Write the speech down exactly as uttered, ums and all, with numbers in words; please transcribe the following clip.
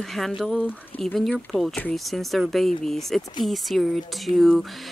Handle even your poultry since they're babies. It's easier to